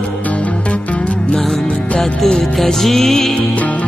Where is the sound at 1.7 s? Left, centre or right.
Left.